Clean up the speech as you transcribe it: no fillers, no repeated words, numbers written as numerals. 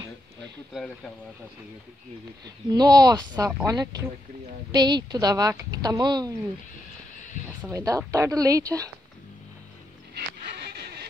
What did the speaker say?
Vai por trás daquela vaca, você vê. Nossa, olha aqui o peito da vaca, que tamanho. Essa vai dar tarde do leite, ó.